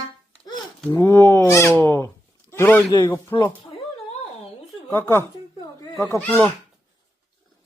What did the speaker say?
우와. 들어, 이제 이거 풀러. 다현아, 옷을 왜 깎아. 창피하게. 깎아 풀러.